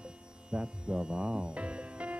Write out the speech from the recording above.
That's the vow.